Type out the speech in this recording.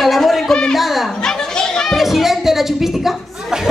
La labor encomendada. Presidente de la Chupística.